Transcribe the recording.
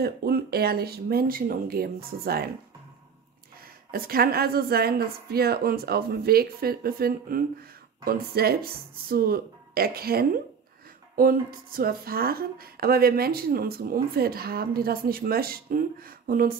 Unehrlichen Menschen umgeben zu sein. Es kann also sein, dass wir uns auf dem Weg befinden, uns selbst zu erkennen und zu erfahren, aber wir Menschen in unserem Umfeld haben, die das nicht möchten und uns